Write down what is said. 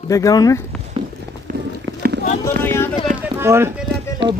Background में। और।